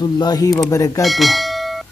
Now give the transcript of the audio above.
अल्लाहि व बरकातुहू।